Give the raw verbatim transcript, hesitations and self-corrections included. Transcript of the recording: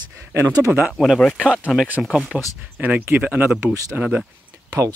And on top of that, whenever I cut, I make some compost and I give it another boost, another pulse.